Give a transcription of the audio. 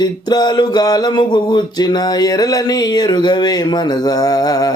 చిత్రాలు గాలముకు గుచ్చిన ఎరలని ఎరుగవే మనసా.